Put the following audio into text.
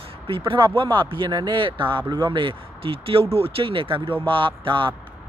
ဒီပထမပွဲမှာ BNN နဲ့ဒါဘယ်လိုပြောမလဲဒီတရုတ်တို့အကျိတ်နဲ့ကန်ပြီးတော့မှဒါ